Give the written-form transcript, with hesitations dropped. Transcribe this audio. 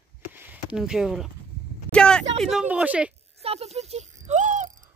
Donc voilà. Énorme brochet. C'est un peu plus petit.